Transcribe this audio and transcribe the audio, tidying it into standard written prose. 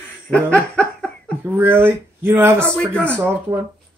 Really? Really? You don't have a freaking soft one?